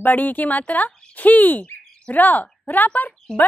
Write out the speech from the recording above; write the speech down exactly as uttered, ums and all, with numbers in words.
बड़ी की मात्रा खी, र रा पर।